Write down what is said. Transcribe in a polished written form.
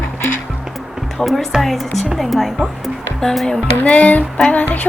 더블 사이즈 침대인가 이거? 그다음에 여기는 빨간색.